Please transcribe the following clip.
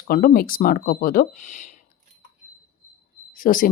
Mix ಮಾಡ್ಕೋಬೋದು. So.